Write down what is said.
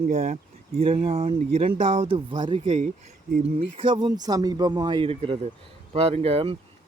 இரண்டாவது வருகை மிகவும் சமீபமாக இருக்கிறது. பாருங்க.